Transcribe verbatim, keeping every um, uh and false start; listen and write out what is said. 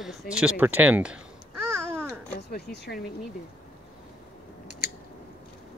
It's just pretend. Uh-uh. That's what he's trying to make me do.